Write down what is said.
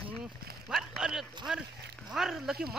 मार, अरे, मार, मार, लकी मार।